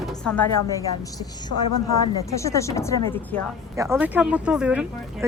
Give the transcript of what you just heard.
Sandalye almaya gelmiştik. Şu arabanın haline taşı taşı bitiremedik ya. Ya alırken mutlu oluyorum.